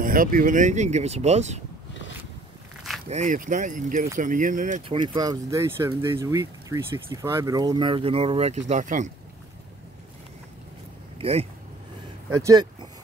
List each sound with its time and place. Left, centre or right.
0.0 s speech: right
3.1 s speech: right
4.9 s speech: centre
11.1 s speech: right
12.4 s speech: centre